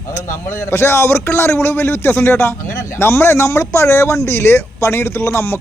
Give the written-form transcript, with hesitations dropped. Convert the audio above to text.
അത് നമ്മൾ പക്ഷേ അവർക്കുള്ള അറിവുകൾ വലിയ വ്യത്യാസമുണ്ട് ചേട്ടാ. അങ്ങനല്ല. നമ്മൾ പഴയ വണ്ടിയിൽ പണിയെടുത്തുള്ള നമുക്ക്.